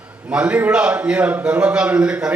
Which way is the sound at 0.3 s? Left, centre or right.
Centre.